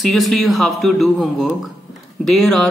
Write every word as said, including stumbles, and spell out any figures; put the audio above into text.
Seriously, you have to do homework. There are